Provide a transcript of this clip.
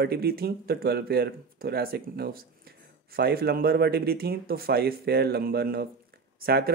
Vertebrae थी तो 12 pair thoracic nerves, 5 lumbar vertebrae थी तो 5 pair lumbar nerve. Sacrum.